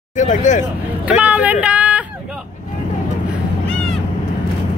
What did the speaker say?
Like this. Come on, Linda.